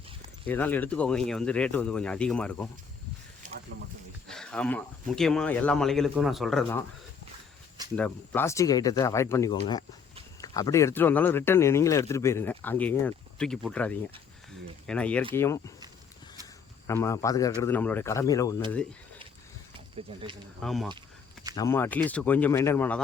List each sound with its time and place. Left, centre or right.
0.4 s speech: centre
3.4 s a sound: right
4.3 s speech: centre
7.9 s speech: centre
16.8 s speech: centre
20.6 s speech: centre